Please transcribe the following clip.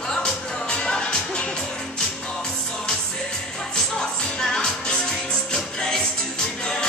What sources now? The street's the place to go.